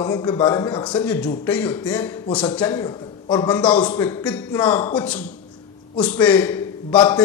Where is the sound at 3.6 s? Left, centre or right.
Centre.